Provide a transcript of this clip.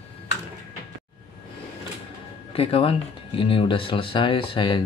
Oke kawan, ini udah selesai saya.